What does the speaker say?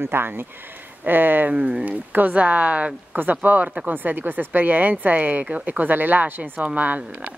Anni. Cosa porta con sé di questa esperienza e cosa le lascia, insomma,